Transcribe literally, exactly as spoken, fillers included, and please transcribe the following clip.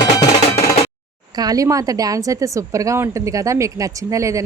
Kalimata dance అయితే సూపర్గా ఉంటుంది కదా, మీకు నచ్చిందా లేదా?